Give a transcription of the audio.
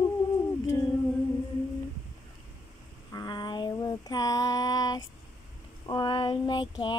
Do. I will cast on my